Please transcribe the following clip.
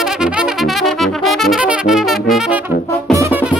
(no speech)